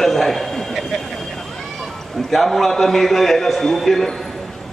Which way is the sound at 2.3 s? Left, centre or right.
Centre.